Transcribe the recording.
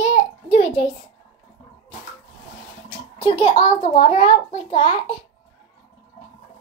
Do it, Jace. To get all the water out like that.